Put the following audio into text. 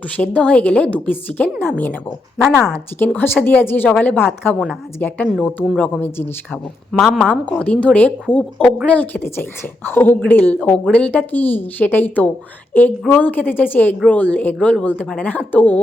একটু সেদ্ধ হয়ে গেলে 2 পিস চিকেন নামিয়ে নেব। না না, চিকেন কষা দিয়ে আজকে সকালে ভাত খাবো না, আজকে একটা নতুন রকমের জিনিস খাবো। মাম কদিন ধরে খুব ওগরেল খেতে চাইছে। ওগরেলটা কি সেটাই তো, এগরোল খেতে চাইছে। এগরোল বলতে পারে না তো।